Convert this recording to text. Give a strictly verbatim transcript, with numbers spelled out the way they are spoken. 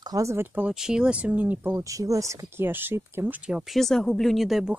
Показывать, получилось у меня, не получилось, какие ошибки. Может, я вообще загублю, не дай бог.